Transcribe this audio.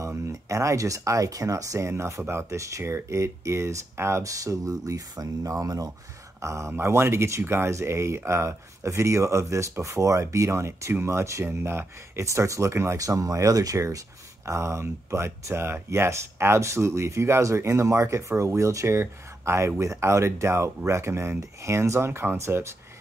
And I cannot say enough about this chair. It is absolutely phenomenal. I wanted to get you guys a video of this before I beat on it too much and it starts looking like some of my other chairs. But yes, absolutely. If you guys are in the market for a wheelchair, I without a doubt recommend Hands-On Concepts.